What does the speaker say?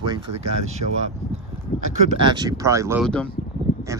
Waiting for the guy to show up. I could actually probably load them and